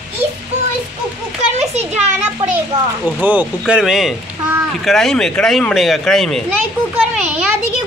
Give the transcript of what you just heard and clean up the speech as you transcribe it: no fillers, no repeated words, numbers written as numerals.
इसको कुकर में सिझाना पड़ेगा। ओहो, कुकर में? हाँ। कि कढ़ाई में? कढ़ाई में बनेगा, कढ़ाई में। नहीं, कुकर में। यहाँ देखिए।